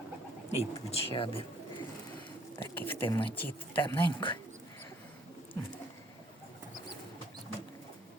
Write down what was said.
І тут ще один. Такий в темноті темненько.